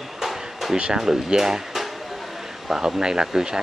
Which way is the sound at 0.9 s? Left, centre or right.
Right.